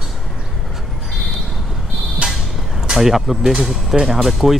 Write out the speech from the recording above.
और ये आप लोग देख सकते हैं यहाँ पे कोई।